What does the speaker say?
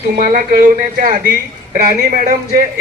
तुम्हाला कळवण्याच्या आधी राणी मॅडम जे.